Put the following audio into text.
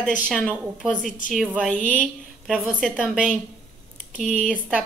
Deixando o positivo aí, para você também que está